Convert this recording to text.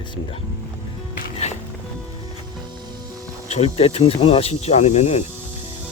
됐습니다. 절대 등산화 신지 않으면은.